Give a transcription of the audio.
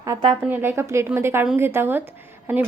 आता आपण याला एका प्लेटमध्ये काढून घेत आहोत आणि.